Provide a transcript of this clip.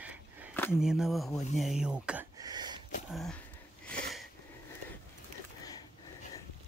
Не новогодняя елка. А?